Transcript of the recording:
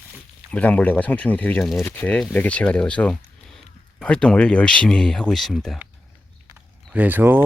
무당벌레가 성충이 되기 전에 이렇게 매개체가 되어서 활동을 열심히 하고 있습니다. 그래서.